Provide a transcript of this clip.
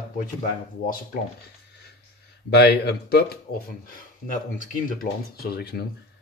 Potje bij een volwassen plant. Bij een pup of een net ontkiemde plant, zoals ik ze noem,